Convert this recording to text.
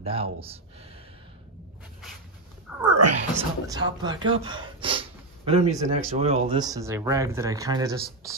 Dowels. Let's hop the top back up. But I'm using extra oil. This is a rag that I kind of just